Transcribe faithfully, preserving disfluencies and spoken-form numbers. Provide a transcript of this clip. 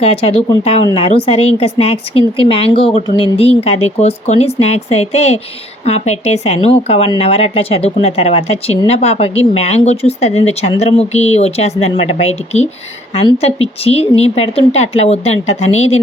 ఇంకా చదువుకుంటా ఉన్నారు. సరే, ఇంకా స్నాక్స్ కిందకి మ్యాంగో ఒకటి ఉండింది, ఇంకా అది కోసుకొని స్నాక్స్ అయితే పెట్టేశాను. ఒక వన్ అవర్ అట్లా చదువుకున్న తర్వాత చిన్న పాపకి మ్యాంగో చూస్తే అది చంద్రముఖి వచ్చేస్తుంది అనమాట బయటికి. అంత పిచ్చి. నేను పెడుతుంటే అట్లా వద్దంట, తనే.